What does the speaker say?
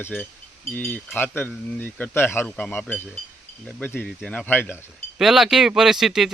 છે. એ ખાતરની કરતાંય સારું કામ આપે છે, એટલે બધી રીતે એના ફાયદા છે. પહેલાં કેવી પરિસ્થિતિ હતી?